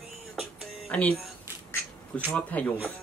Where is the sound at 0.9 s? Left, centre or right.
Left.